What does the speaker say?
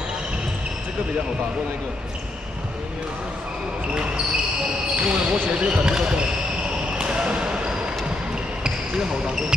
这个比较好打过那个，因为我摸起来这个感觉到多，这个好打过。